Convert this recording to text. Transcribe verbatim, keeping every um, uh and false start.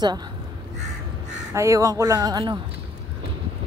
Ay, iwan ko lang ang ano.